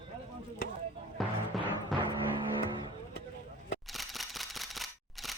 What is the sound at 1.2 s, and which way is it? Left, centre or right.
Music, centre.